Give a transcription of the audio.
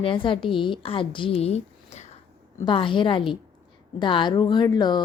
पाण्यासाठी आजी बाहेर आली. दार उघडलं.